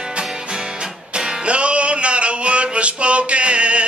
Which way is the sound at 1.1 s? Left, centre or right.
Right.